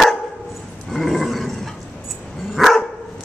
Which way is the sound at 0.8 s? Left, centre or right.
Centre.